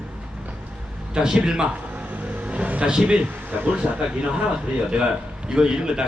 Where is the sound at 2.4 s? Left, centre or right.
Right.